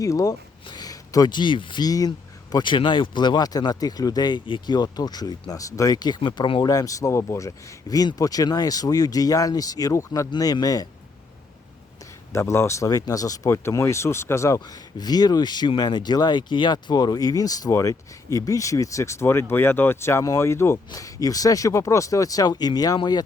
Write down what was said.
Тіло, тоді Він починає впливати на тих людей, які оточують нас, до яких ми промовляємо Слово Боже. Він починає свою діяльність і рух над ними. Да благословить нас Господь. Тому Ісус сказав: віруючи в мене, діла, які я творю, і Він створить, і більше від цих створить, бо я до Отця мого йду. І все, що попросите Отця в ім'я моє,